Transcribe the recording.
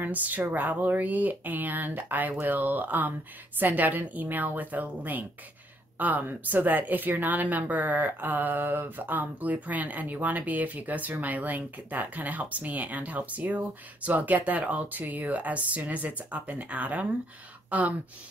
To Ravelry, and I will send out an email with a link so that if you're not a member of Bluprint and you want to be, if you go through my link, that kind of helps me and helps you. So I'll get that all to you as soon as it's up and at 'em.